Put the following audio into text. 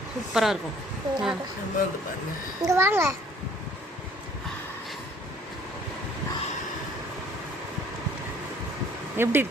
சூப்பராக இருக்கும். இங்க வாங்க. எப்படி?